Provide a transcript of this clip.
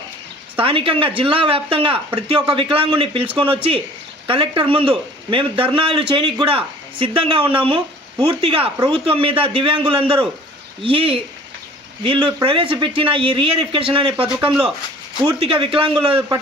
స్థానికంగా జిల్లా వ్యాప్తంగా ప్రతి ఒక్క వికలాంగుని పిలుచుకొని వచ్చి కలెక్టర్ ముందు మేము ధర్నాలు చేయడానికి కూడా సిద్ధంగా ఉన్నాము. పూర్తిగా ప్రభుత్వం మీద దివ్యాంగులందరూ వీళ్ళు ప్రవేశపెట్టిన ఈ రీవెరిఫికేషన్ అనే పథకంలో పూర్తిగా వికలాంగుల పట్ల.